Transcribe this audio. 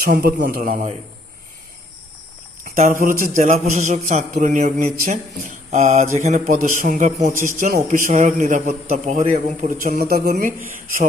সম্পদ মন্ত্রণালয়। তারপর হচ্ছে জেলা প্রশাসক চাঁদপুরে নিয়োগ নিচ্ছে, যেখানে পদের সংখ্যা 25 জন। অফিস সহায়ক, নিরাপত্তা প্রহরী এবং পরিচ্ছন্নতা কর্মী।